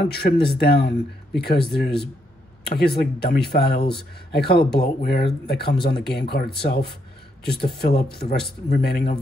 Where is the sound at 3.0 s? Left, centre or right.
Left.